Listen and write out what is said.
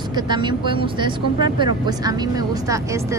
Que también pueden ustedes comprar, pero pues a mí me gusta este.